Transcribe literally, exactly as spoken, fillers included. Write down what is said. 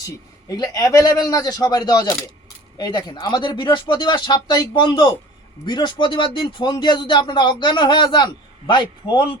এগুলো অ্যাভেলেবেল না যে সবারই দেওয়া যাবে। এই দেখেন, আমাদের বৃহস্পতিবার সাপ্তাহিক বন্ধ। বৃহস্পতিবার দিন ফোন দিয়ে যদি আপনারা অজ্ঞান হয়ে যান ভাই, ফোন।